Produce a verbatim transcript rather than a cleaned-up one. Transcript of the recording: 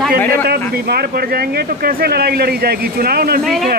नेता बीमार पड़ जाएंगे तो कैसे लड़ाई लड़ी जाएगी? चुनाव नजदीक है।